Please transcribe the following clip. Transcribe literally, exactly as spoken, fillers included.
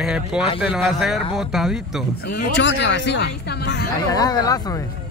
Ese poste lo va a hacer botadito. Un choque vacío. Ahí, allá de lazo, eh.